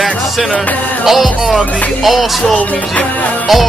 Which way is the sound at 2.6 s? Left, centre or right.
Left.